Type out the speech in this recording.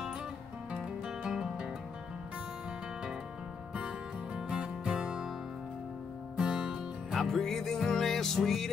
I breathe in that sweet.